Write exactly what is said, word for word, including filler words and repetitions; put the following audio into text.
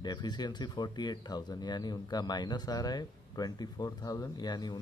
Deficiency forty eight thousand यानी उनका minus आ रहा है twenty four thousand, यानी।